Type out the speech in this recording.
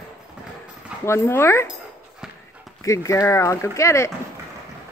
One more. Good girl. Go get it.